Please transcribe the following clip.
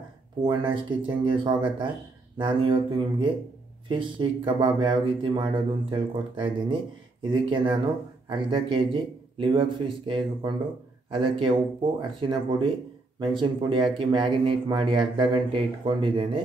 ಪೂವಣ್ಣಸ್ ಕಿಚನ್ಗೆ ಸ್ವಾಗತ. ನಾನು ಇವತ್ತು ನಿಮಗೆ ಫಿಶ್ ಸೀಖ್ ಕಬಾಬ್ ಯಾವ ರೀತಿ ಮಾಡೋದು ಅಂತ ಹೇಳ್ಕೊಡ್ತಾ ಇದ್ದೀನಿ. ಇದಕ್ಕೆ ನಾನು ಅರ್ಧ kg liver fish ತೆಗೆದುಕೊಂಡು ಅದಕ್ಕೆ ಉಪ್ಪು, ಅರಿಶಿನ ಪುಡಿ, ಮೆಣಸಿನ ಪುಡಿ ಹಾಕಿ ಮ್ಯಾರಿನೇಟ್ ಮಾಡಿ ಅರ್ಧ ಗಂಟೆ ಇಟ್ಕೊಂಡಿದ್ದೇನೆ.